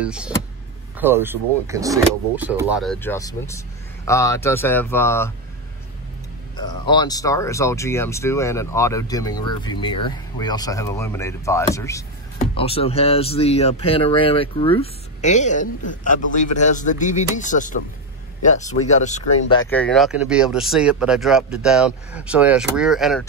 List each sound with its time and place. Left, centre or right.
0.0 s speech: centre
6.5 s speech: centre